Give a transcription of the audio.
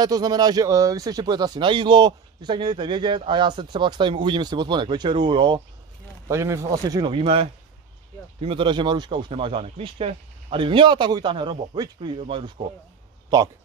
To znamená, že vy se ještě půjdete asi na jídlo, když tak mě dejte vědět a já se třeba stavím, uvidím, jestli odpoledne k večeru, jo. Takže my vlastně všechno víme. Víme teda, že Maruška už nemá žádné klíště. A kdyby měla, tak ho vytáhne Robo. Viď, Maruško. Tak.